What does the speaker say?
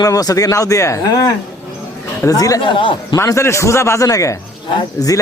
অবস্থা থেকে নাও দিয়ে। হ্যাঁ। আচ্ছা, মানুষ তাহলে সোজা বাজে না কে? জিলা।